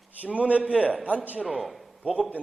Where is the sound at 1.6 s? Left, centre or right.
Centre.